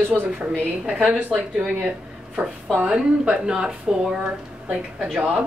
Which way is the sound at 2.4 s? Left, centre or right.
Centre.